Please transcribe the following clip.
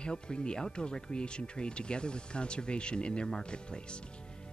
Help bring the outdoor recreation trade together with conservation in their marketplace.